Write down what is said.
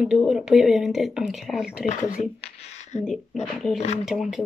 Adoro. Poi ovviamente anche altri così. Quindi vabbè, lo rimontiamo anche.